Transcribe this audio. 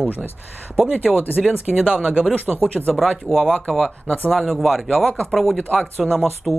Нужность. Помните, вот Зеленский недавно говорил, что он хочет забрать у Авакова Национальную гвардию. Аваков проводит акцию на мосту.